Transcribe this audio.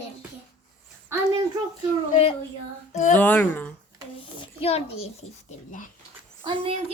Annem çok zor oluyor ya. Zor mu? Zor değil işte bile. Annem.